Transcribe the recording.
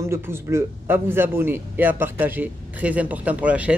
De pouces bleus, à vous abonner et à partager, très important pour la chaîne.